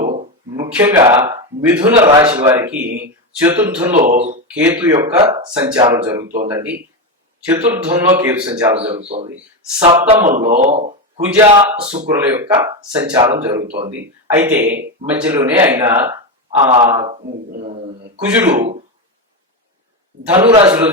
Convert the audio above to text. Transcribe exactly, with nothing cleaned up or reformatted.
ముఖ్యంగా మిథున రాశి వారికి చతుర్థంలో కేతు యొక్క సంచారం జరుగుతోందండి. చతుర్థంలో కేతు సంచారం జరుగుతోంది. సప్తమంలో కుజ శుక్రుల యొక్క సంచారం జరుగుతోంది. అయితే మధ్యలోనే ఆయన ఆ కుజుడు ధనురాశిలో.